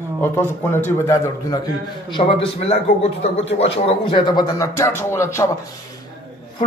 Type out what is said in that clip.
او تاسو کونټي به دا دردونه کوي. شابه بسم الله کو، ګوتو ته ګوتې واچوه، راوځه د بدن نه ټیټ راوله. شابه.